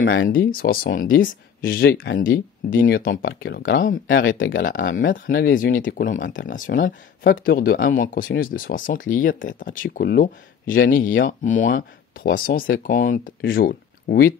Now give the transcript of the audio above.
عندي 70، G عندي 10 newtons par kilogramme، R est égal à 1 mètre، هنا les unités كلهم internationales، facteur de 1 moins cosinus de 60 اللي هي thêta. هادشي كله جاني هي moins 350 joules. 8.